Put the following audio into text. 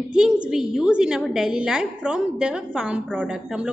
Things we use in our daily life from the farm product. हम लोग।